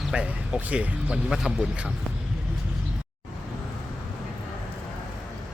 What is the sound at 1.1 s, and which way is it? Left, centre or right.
Speech, centre.